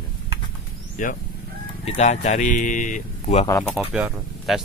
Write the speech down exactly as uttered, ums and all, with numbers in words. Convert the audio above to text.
Yuk, kita cari buah kelapa kopyor. Tes.